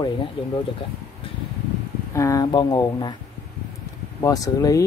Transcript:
Điện á, dùng đô trực á. Bo nguồn nè, bo xử lý.